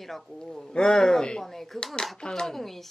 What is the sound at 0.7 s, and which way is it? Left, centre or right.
Speech, centre.